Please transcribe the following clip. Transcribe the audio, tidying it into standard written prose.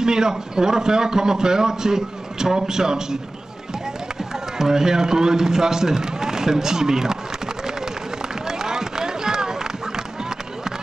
Meter, 48,40 til Torben Sørensen. Og her er gået de første 5-10 meter.